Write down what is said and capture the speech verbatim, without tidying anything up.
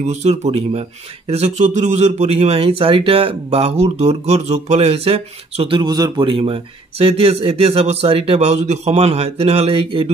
ত্ৰিভুজটোৰ পৰিসীমা। এতিয়া চাওক, চতুৰ্ভুজৰ পৰিসীমা আহি চাৰিটা বাহুৰ দৈৰ্ঘ্যৰ যোগফলে হৈছে চতুৰ্ভুজৰ পৰিসীমা। এতিয়া এতিয়া চাব, চাৰিটা বাহু যদি সমান হয়, তেনেহ'লে এই এইটো।